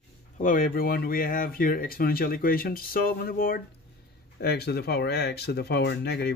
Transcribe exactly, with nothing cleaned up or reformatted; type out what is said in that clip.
Hello everyone, we have here exponential equation to solve on the board. X to the power x to the power negative.